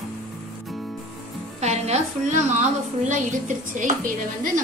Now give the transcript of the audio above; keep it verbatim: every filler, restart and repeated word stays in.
பாருங்க, ஃபுல்லா மாவை ஃபுல்லா இழுத்துருச்சு. இப்போ இதை வந்து